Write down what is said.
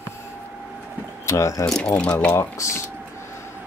It has all my locks.